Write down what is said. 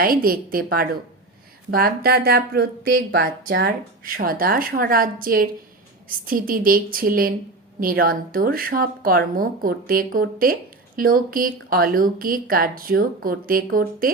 দেখতে পারো। বাপদাদা প্রত্যেক বাচ্চার সদা স্বরাজ্যের স্থিতি দেখছিলেন। নিরন্তর সব কর্ম করতে করতে, লৌকিক অলৌকিক কার্য করতে করতে।